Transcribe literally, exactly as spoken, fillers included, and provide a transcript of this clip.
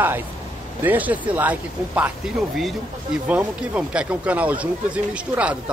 Deixa esse like, compartilha o vídeo e vamos que vamos, que aqui é um canal Juntos e Misturado, tá?